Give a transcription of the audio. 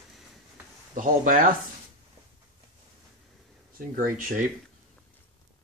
The hall bath, it's in great shape.